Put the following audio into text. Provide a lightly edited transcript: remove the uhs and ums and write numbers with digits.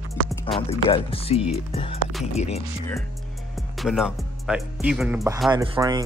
I don't think you guys can see it. I can't get in here. But no, like even behind the frame.